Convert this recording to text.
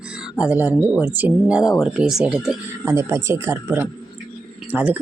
அதிலேருந்து ஒரு சின்னதாக ஒரு பீஸ் எடுத்து அந்த பச்சை கற்பூரம் அதுக்கு.